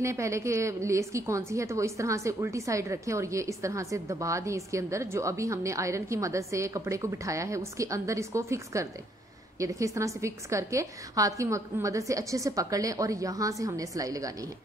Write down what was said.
पहले के लेस की कौन सी है तो वो इस तरह से उल्टी साइड रखें और ये इस तरह से दबा दें इसके अंदर, जो अभी हमने आयरन की मदद से कपड़े को बिठाया है उसके अंदर इसको फिक्स कर दें। ये देखिए इस तरह से फिक्स करके हाथ की मदद से अच्छे से पकड़ लें और यहाँ से हमने सिलाई लगानी है।